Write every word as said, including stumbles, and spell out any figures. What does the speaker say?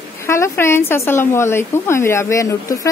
Hello friends, আসসালামু আলাইকুম। আমি রাবেয়া নূর। তো।